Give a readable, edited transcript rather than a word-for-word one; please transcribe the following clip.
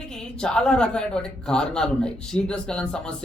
దీనికి చాలా రకాలైనటువంటి కారణాలు ఉన్నాయి. శీఘ్రస్ఖలన సమస్య.